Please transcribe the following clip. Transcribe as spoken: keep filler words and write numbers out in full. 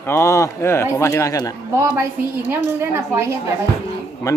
อ๋อเออผมว่าที่ร่างซั่นน่ะ บ่ใบสีอีกแนวนึงเด้นะปล่อยเฮ็ดแบบใบสี มัน